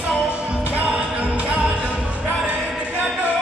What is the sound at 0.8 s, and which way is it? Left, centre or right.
Music, right.